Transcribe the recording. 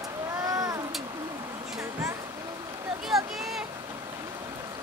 여기 여기.